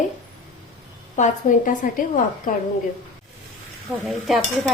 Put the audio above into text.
5 मिनिटासाठी वाफ काढून घेऊ. बघा, इथे आपली.